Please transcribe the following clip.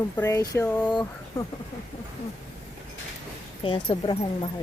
Yung presyo. Kaya sobrang mahal.